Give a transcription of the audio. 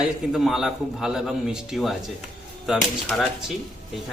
কিন্তু মালা খুব ভালো এবং মিষ্টিও আছে। তো আমি ছাড়াচ্ছি। এখানে।